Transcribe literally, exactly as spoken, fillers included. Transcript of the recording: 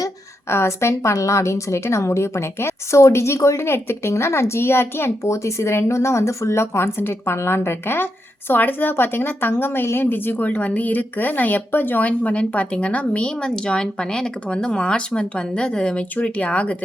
Spend பண்ணலாம் அப்படின்னு சொல்லிட்டு நான் முடிவு பண்ணியிருக்கேன். ஸோ டிஜிகோல்டுன்னு எடுத்துக்கிட்டிங்கன்னா நான் ஜிஆர்டி அண்ட் போத்தீஸ் இது ரெண்டும் தான் வந்து ஃபுல்லாக கான்சென்ட்ரேட் பண்ணலான்னு இருக்கேன். ஸோ அடுத்ததாக பார்த்தீங்கன்னா தங்கமயிலையும் டிஜிகோல்டு வந்து இருக்குது. நான் எப்போ ஜாயின் பண்ணேன்னு பார்த்தீங்கன்னா May month join பண்ணேன். எனக்கு இப்போ வந்து மார்ச் மந்த் வந்து அது மெச்சூரிட்டி ஆகுது.